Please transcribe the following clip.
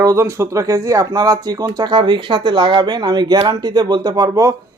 ওজন 17 কেজি। আপনারা চিকন চাকার রিক্সাতে লাগাবেন, আমি গ্যারান্টিতে বলতে পারবো।